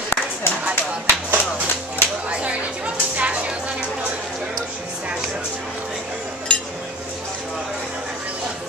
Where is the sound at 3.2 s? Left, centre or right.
Right.